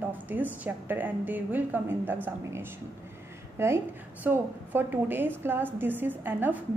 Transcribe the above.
Of this chapter and they will come in the examination, right? So for today's class this is enough.